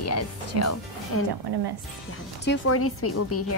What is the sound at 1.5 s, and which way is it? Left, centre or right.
Speech, right.